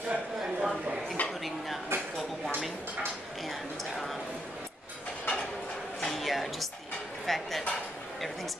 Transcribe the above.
Including global warming and just the fact that everything's